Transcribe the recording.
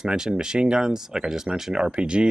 Mentioned machine guns, like I just mentioned RPG.